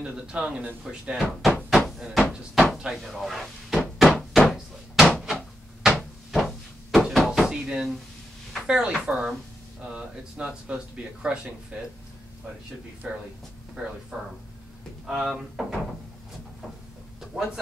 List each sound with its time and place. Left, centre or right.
0.0 s speech: centre
2.0 s a sound: centre
8.6 s speech: centre
13.0 s speech: centre
15.0 s speech: centre
17.2 s a sound: centre